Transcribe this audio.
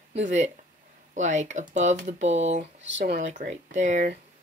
Move it like above the bowl, somewhere like right there.